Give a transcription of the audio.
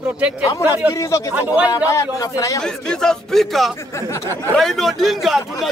Protected. Ama unafikiri hizo kizungu mbaya tunafurahia? Mr. Speaker, Raila Odinga tuna